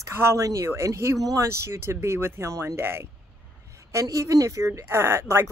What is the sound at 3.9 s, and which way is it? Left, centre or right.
Speech, right.